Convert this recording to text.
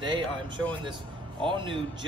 Today I'm showing this all new